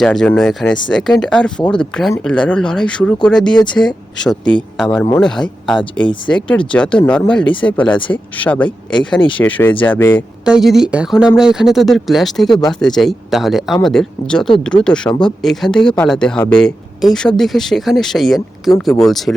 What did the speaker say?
যার জন্য এখানে সেকেন্ড আর ফোর্থ গ্র্যান্ড এল্ডারও লড়াই শুরু করে দিয়েছে। সত্যি আমার মনে হয় আজ এই সেক্টের যত নর্মাল ডিসাইপল আছে সবাই এখানেই শেষ হয়ে যাবে। তাই যদি এখন আমরা এখানে তাদের ক্ল্যাশ থেকে বাঁচতে চাই, তাহলে আমাদের যত দ্রুত সম্ভব এখান থেকে পালাতে হবে। এইসব দেখে সেখানে সাইয়ান কিউনকে বলছিল।